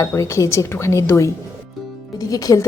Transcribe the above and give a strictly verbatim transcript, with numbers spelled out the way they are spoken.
তারপরে খেয়েছে একটুখানি দই। এদিকে খেলতে।